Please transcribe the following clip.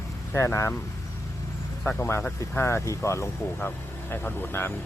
แช่น้ำ สักประมาณสัก15 นาทีก่อนลงปลูกครับ ให้เขาดูดน้ำ